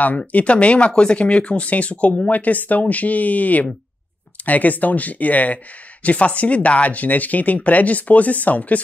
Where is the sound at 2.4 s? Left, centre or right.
Left.